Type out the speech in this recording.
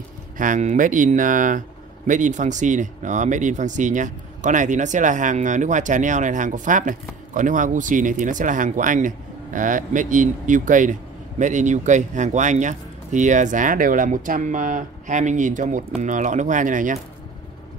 Hàng made in Fancy này, đó, made in Fancy nhá. Con này thì nó sẽ là hàng nước hoa Chanel này là hàng của Pháp này. Còn nước hoa Gucci này thì nó sẽ là hàng của Anh này. Đấy, made in UK này, made in UK, hàng của Anh nhá. Thì giá đều là 120.000 cho một lọ nước hoa như này nhá.